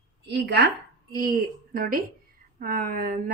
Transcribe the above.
ಈಗ ಈ ನೋಡಿ.